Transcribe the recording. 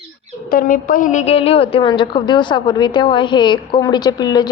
तर मी पहिली गेली होती म्हणजे खूप दिवसापूर्वी, तेव्हा हे कोंबडीचे पिल्लं.